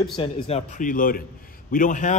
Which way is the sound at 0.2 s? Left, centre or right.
Centre.